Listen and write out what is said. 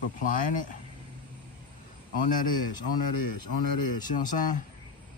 Applying it on that edge, on that edge, on that edge. See what I'm saying?